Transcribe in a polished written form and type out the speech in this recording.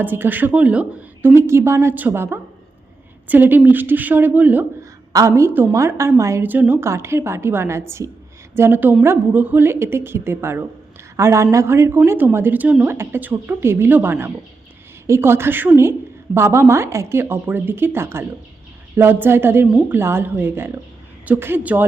জিজ্ঞাসা করলো, তুমি কি বানাচ্ছ বাবা? ছেলেটি মিষ্টির স্বরে বলল, আমি তোমার আর মায়ের জন্য কাঠের বাটি বানাচ্ছি, যেন তোমরা বুড়ো হলে এতে খেতে পারো। আর রান্নাঘরের কোণে তোমাদের জন্য একটা ছোট্ট টেবিলও বানাবো। এই কথা শুনে বাবা মা একে অপরের দিকে তাকালো। লজ্জায় তাদের মুখ লাল হয়ে গেল, চোখে জল।